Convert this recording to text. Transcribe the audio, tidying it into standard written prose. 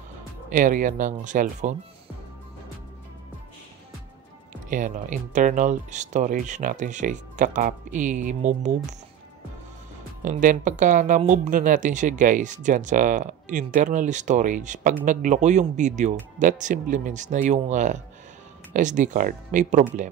area ng cellphone. Ayan o, internal storage natin siya i-move. And then, pagka na-move na natin siya guys, dyan sa internal storage, pag nagloko yung video, that simply means na yung SD card may problema.